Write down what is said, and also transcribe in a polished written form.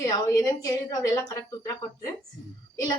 ಅವ್ರು ಏನೇನ್ ಕೇಳಿದ್ರು ಅವರೆಲ್ಲ ಕರೆಕ್ಟ್ ಉತ್ತರ ಕೊಟ್ರು. ಇಲ್ಲ.